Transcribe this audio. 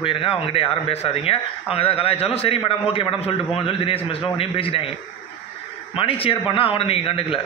போயிருங்க, அவங்ககிட்ட யாரும் பேசாதீங்க, அவங்க ஏதாவது கலாய்ச்சாலும் சரி madam okay madam சொல்லிட்டு போங்கன்னு சொல்லி தினேஷ் மிஸ்டர் உன்னையும் பேசிட்டாங்க. மணி சேர் பண்ணால் அவனை நீங்கள் கண்டுக்கல.